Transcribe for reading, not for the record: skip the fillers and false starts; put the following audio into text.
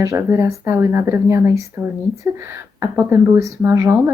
Wyrastały na drewnianej stolnicy, a potem były smażone.